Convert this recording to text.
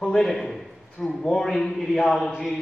Politically, through warring ideologies.